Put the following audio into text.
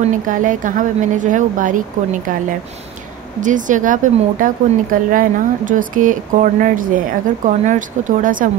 निकाला है, कहाँ पे मैंने जो है वो बारीक कोन निकाला है। जिस जगह पे मोटा कोन निकल रहा है ना, जो उसके कॉर्नर्स हैं, अगर कॉर्नर्स को थोड़ा सा।